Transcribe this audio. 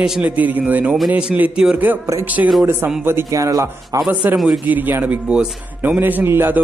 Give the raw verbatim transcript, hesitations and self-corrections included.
നോമിനേഷനിലെത്തിയിരിക്കുന്നത്. നോമിനേഷനിലെത്തിയവർക്ക് പ്രേക്ഷകരോട് സംവദിക്കാനുള്ള അവസരം ഒരുക്കിയിരിക്കുകയാണ് big boss. നോമിനേഷനിലില്ലാത്ത